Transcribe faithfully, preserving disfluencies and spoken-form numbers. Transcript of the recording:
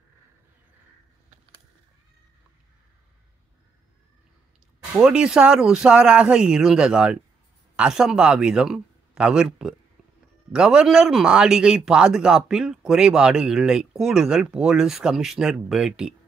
போலீசார் உஷாராக இருந்ததால் அசம்பாவிதம் தவிர்ப்பு. கவர்னர் மாளிகை பாதுகாப்பில் குறைபாடு இல்லை, கூடுதல் போலீஸ் கமிஷனர் பேட்டி.